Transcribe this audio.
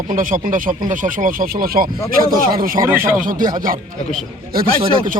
1500, 1500, 1500, 1600, 1600, 1700, 1800, 1800, 2000, 2100, 2100 টাকা, 2100।